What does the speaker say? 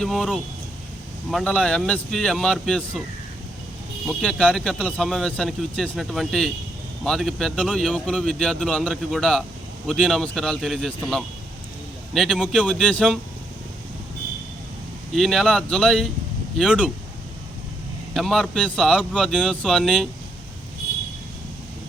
మూరు మండల ఎంఎస్పి ఎంఆర్పిఎస్ ముఖ్య కార్యకర్తల సమావేశానికి విచ్చేసినటువంటి మాదిగ పెద్దలు, యువకులు, విద్యార్థులు అందరికీ కూడా ఉదయ నమస్కారాలు తెలియజేస్తున్నాం. నేటి ముఖ్య ఉద్దేశం ఈ నెల జులై 7 ఎంఆర్పిఎస్ ఆవిర్భావ దినోత్సవాన్ని.